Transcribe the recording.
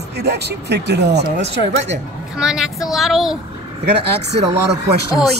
It actually picked it up. So let's try it right there. Come on, axolotl. I got to ask it a lot of questions. Oh,